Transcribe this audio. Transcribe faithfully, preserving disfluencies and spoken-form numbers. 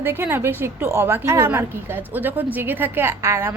দেখে না বেশ একটু অবাকই। আর আমার কি কাজ, ও যখন জেগে থাকে আর আমার।